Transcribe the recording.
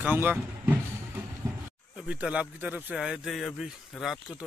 दिखाऊंगा। अभी तालाब की तरफ से आए थे, अभी रात को तो।